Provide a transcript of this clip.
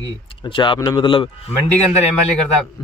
अच्छा, आपने मतलब मंडी के अंदर एमएलए करता।